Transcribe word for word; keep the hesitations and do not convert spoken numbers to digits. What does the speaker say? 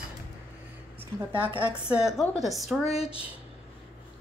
It's kind of a back exit, a little bit of storage.